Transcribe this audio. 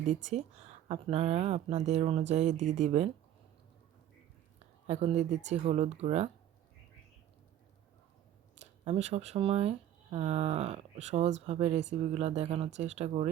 দিচ্ছি, আপনারা আপনাদের অনুযায়ী দিয়ে দিবেন। এখন দিয়ে দিচ্ছি হলুদ গুঁড়া। আমি সব সময় সহজভাবে রেসিপিগুলো দেখানোর চেষ্টা করি।